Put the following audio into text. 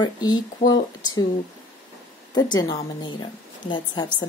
Equal to the denominator. Let's have some